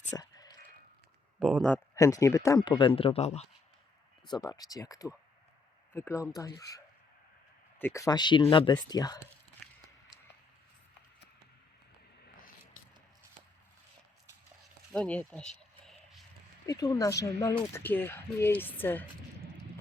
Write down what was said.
Bo ona chętnie by tam powędrowała. Zobaczcie, jak tu wygląda już tykwa silna bestia. No nie da się. I tu nasze malutkie miejsce.